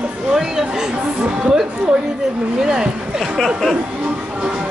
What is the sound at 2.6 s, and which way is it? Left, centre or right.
Speech, centre.